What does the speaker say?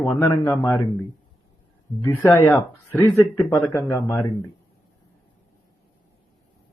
వందనంగా మారింది. దిశ యాప్ స్త్రీశక్తి పథకంగా మారింది.